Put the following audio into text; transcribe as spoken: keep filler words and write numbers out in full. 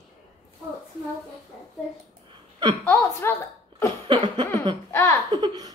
Oh, it smells like that fish. Oh, it smells like... Ah.